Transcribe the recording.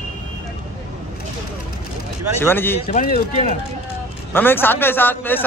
शिवानी जी, शिवानी जी रुकिए ना। मैम एक साथ में, साथ में।